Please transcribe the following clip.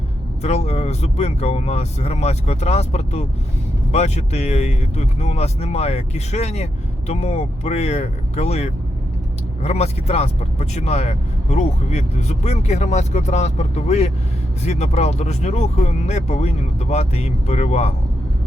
Зупинка у нас громадського транспорту. Бачите, тут, ну, у нас немає кишені, тому коли громадський транспорт починає рух від зупинки громадського транспорту, ви згідно правил дорожнього руху не повинні надавати їм перевагу.